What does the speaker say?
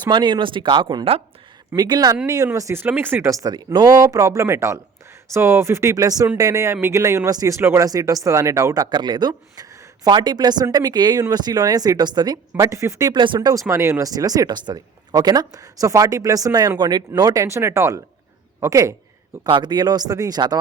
Osmania university కాకుండా మిగిలిన అన్ని యూనివర్సిటీస్లో మీకు సీట్ వస్తుంది, no problem at all. So 50+ ఉంటేనే మిగిలిన యూనివర్సిటీస్లో కూడా సీట్ వస్తుంది అనే డౌట్ అక్కర్లేదు. 40+ ఉంటే మీకు ఏ యూనివర్సిటీలోనే సీట్ వస్తుంది, బట్ 50+ ఉంటే ఉస్మానియా యూనివర్సిటీలో సీట్ వస్తుంది. ఓకేనా? సో 40+ ఉన్నాయనుకోండి, no tension at all. Okay, కాకతీయలో వస్తుంది,